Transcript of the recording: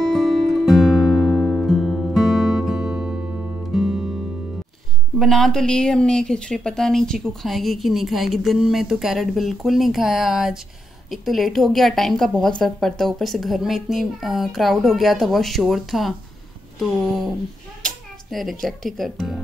बना तो लिए हमने खिचड़ी, पता नहीं चीकू खाएगी कि नहीं खाएगी। दिन में तो कैरेट बिल्कुल नहीं खाया आज। एक तो लेट हो गया, टाइम का बहुत फ़र्क पड़ता है, ऊपर से घर में इतनी क्राउड हो गया था, बहुत शोर था, तो उसने रिजेक्ट ही कर दिया।